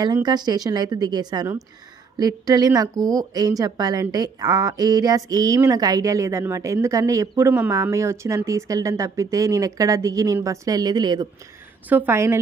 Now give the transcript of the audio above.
యలహంక స్టేషన్లో అయితే దిగేశాను. లిటరలీ నాకు ఏం చెప్పాలంటే ఆ ఏరియాస్ ఏమీ నాకు ఐడియా లేదనమాట. ఎందుకంటే ఎప్పుడు మా మామయ్య వచ్చి నన్ను తీసుకెళ్ళడం తప్పితే నేను ఎక్కడ దిగి నేను బస్సులో వెళ్ళేది లేదు. So finally.